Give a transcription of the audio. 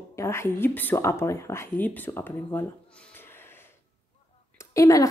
راح يبسوا après، راح يبسوا après، voilà. اما.